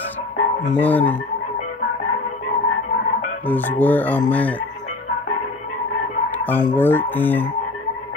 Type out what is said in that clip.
Money is where I'm at. I'm working.